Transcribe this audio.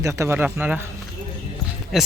দেখতে পাররা আপনারা।